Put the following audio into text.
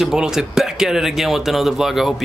Bolote back at it again with another vlog. I hope